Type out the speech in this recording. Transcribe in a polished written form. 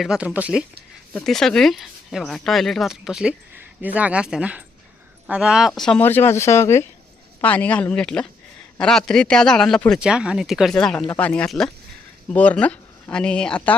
Bathroom पसली तर ती सगळी, हे बघा, टॉयलेट बाथरूम पसली जी जागा असते ना, आता समोरची बाजू सगळी पाणी घालून घेतलं. रात्री त्या झाडांना पुढच्या आणि तिकडच्या झाडांना पाणी घातलं बोरनं. आणि आता.